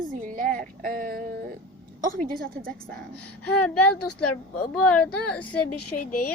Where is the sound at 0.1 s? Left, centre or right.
Right.